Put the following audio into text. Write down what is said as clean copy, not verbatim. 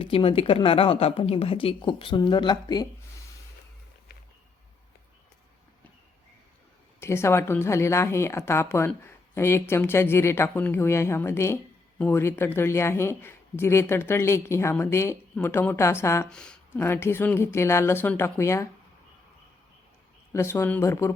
मिरचीमध्ये करणार आहोत आपण ही भाजी, खूप सुंदर लागते. ठेचा वाटून झालेला आहे. आता आपण 1 चमचा जिरे टाकून घेऊया. ह्यामध्ये मोहरी तडतडली आहे. जिरे तडतडले की ह्यामध्ये मोठा मोठा असा ठेसून घेतलेला लसूण टाकूया. लसूण भरपूर.